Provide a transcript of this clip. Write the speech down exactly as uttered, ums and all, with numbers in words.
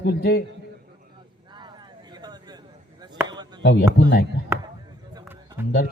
स्कूलचे. पाहूया पुन्हा एकदा सुंदर.